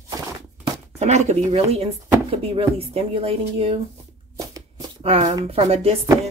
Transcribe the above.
Somebody could be really stimulating you from a distance.